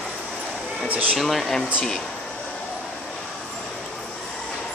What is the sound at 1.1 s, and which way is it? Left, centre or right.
Speech, centre.